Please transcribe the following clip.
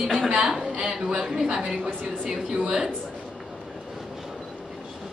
Evening, ma'am, and welcome. If I may request you to say a few words.